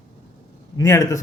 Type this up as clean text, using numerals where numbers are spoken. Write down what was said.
ഇനി അടുത്ത.